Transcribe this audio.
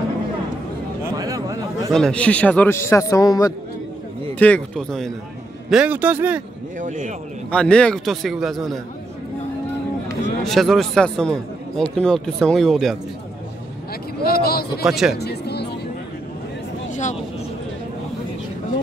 Mana 6600 somon va te guftosan yana. Ne guftosmi? Ha, ne guftosi guftosan mana. 6600 somon. 6600 somonga yo'q deyapti. Buqacha.